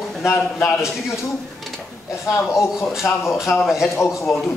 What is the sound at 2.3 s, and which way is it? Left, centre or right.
Speech, left.